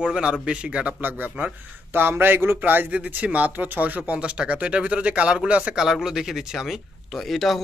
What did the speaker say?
পরবেন আরো বেশি গেট আপ লাগবে আপনার। তো আমরা এগুলো প্রাইস দিয়ে দিচ্ছি মাত্র 650 টাকা। তো এটার ভিতরে যে কালারগুলো আছে কালারগুলো দেখিয়ে দিচ্ছি আমি। তো এটা।